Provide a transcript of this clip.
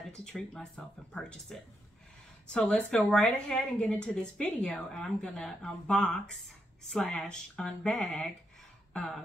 To treat myself and purchase it. So let's go right ahead and get into this video. I'm gonna unbox slash unbag.